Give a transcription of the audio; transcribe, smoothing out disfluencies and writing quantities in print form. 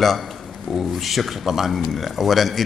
والشكر طبعا أولا.